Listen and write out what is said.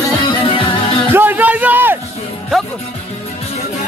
Zai, zai, zai!